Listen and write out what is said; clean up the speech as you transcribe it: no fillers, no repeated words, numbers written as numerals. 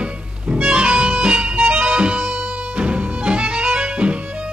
(no speech)